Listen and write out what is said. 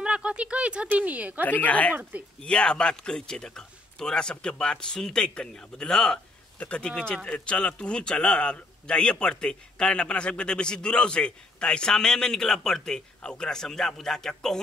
हमरा कथी कहै छथिन ये, कथी करऽ पड़तै? इएह बात कहै छै। देख तोरा सबके बात सुनतै कन्या, बुझलह? तऽ कथी कहै छै, चल तूहू चल, आब जाइए पड़तै, कारण अपना सबके तऽ बेसी दूर से तऽ समय में निकलऽ पड़तै। आ ओकरा समझा बुझा के कहूँ।